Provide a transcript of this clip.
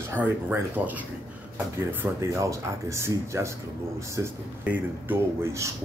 Hurry up and ran across the street. I get in front of their house, I can see Jessica, little sister, in the doorway.